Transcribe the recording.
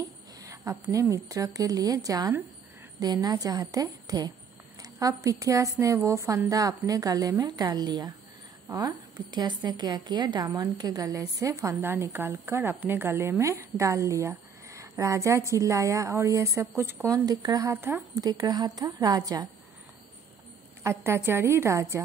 अपने मित्र के लिए जान देना चाहते थे। अब पिथियास ने वो फंदा अपने गले में डाल लिया। और पिथियास ने क्या किया, डामन के गले से फंदा निकालकर अपने गले में डाल लिया। राजा चिल्लाया। और यह सब कुछ कौन दिख रहा था? दिख रहा था राजा, अत्याचारी राजा।